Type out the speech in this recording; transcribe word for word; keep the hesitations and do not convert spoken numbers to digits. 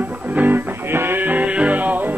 Yeah.